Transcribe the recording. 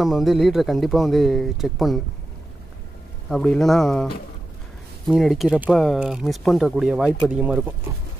நம்ம வந்து லீடரை கண்டிப்பாக வந்து செக் பண்ணணும். அப்படி இல்லைன்னா மீன் அடிக்கிறப்ப மிஸ் பண்ணுறக்கூடிய வாய்ப்பு அதிகமாக இருக்கும்.